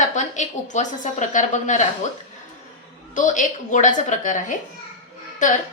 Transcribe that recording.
आपण एक उपवासाचा प्रकार बघणार आहोत. तो एक गोडाचा प्रकार आहे. तर.